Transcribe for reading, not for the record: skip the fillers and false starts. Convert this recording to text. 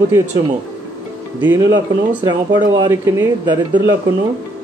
తీర్చుము. దీనులకును శ్రమపడు వారికిని దరిద్రులకును.